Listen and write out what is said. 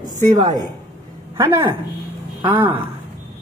शिवाय, है ना। हाँ।